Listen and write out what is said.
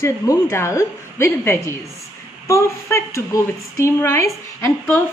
Moong dal with veggies. Perfect to go with steamed rice and perfect.